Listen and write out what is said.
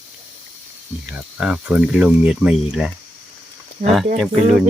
นี่ครับ อ้าว ฝนก็ลงเม็ดมาอีกแล้ว อ่ะ จั่งไปลุ้น